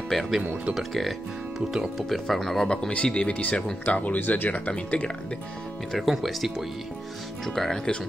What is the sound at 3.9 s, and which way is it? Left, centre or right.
Speech, left.